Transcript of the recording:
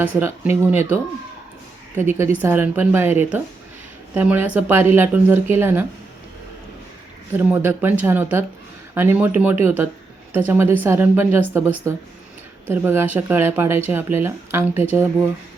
असं निघून येतो, कधी कधी सारण पण बाहेर येतं. त्यामुळे असं पारी लाटून जर केला ना तर मोदक पण छान होतात आणि मोठे मोठे होतात, त्याच्यामध्ये सारण पण जास्त बसतं. तर बघा अशा कळ्या पाडायच्या आपल्याला अंगठ्याच्या.